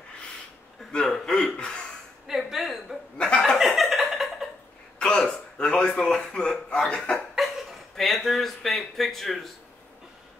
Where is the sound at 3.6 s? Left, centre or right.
Centre.